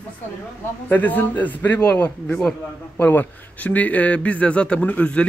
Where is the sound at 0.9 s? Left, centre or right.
Left.